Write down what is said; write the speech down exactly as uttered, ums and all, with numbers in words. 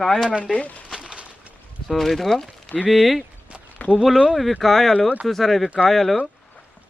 కాయలండి. So ఇదిగో ఇవి పువ్వులు, ఇవి కాయలు. చూసారా, ఇవి కాయలు.